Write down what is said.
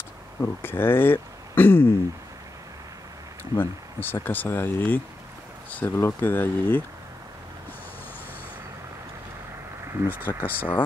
Ok. Bueno, esa casa de allí, ese bloque de allí, nuestra casa.